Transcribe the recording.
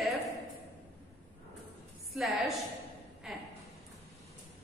F slash n.